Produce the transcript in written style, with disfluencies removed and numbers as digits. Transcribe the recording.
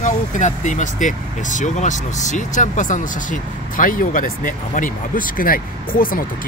が多くなっていまして、塩釜市のしーちゃんぱさんの写真、太陽がですねあまり眩しくない黄砂の時。